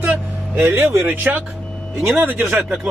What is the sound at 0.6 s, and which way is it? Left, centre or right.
Speech, right.